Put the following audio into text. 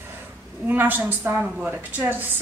U našem stanu gore kćer.